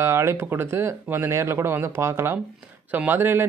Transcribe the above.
அழைப்பு கொடுத்து வந்து நேரில் கூட வந்து பார்க்கலாம். ஸோ மதுரையில்.